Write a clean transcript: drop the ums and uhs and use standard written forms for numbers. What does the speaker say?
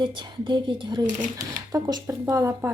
9 гривень. Також придбала.